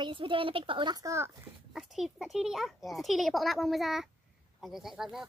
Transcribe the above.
We're doing a big bottle. That's 2 litre? Yeah. It's a 2 litre bottle. That one was 175 mil.